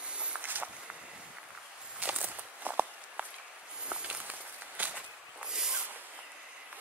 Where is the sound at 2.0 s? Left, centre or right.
Right.